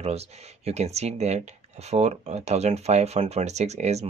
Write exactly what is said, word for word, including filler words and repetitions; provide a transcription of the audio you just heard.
You can see that four thousand five hundred twenty-six is.